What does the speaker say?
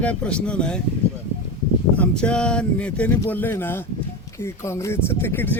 काय प्रश्न नाही. आमच्या नेत्यांनी बोललंय ना की काँग्रेसचं तिकीट जे.